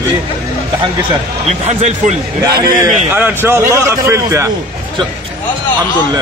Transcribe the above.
الامتحان جه سهل. الامتحان زي الفل. يعني أنا ان شاء الله قفلت يعني. الحمد لله.